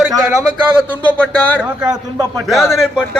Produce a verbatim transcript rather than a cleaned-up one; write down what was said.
நமக்காக துன்பப்பட்டார். நமக்காக துன்பப்பட்டார். வேதனைப்பட்டார்.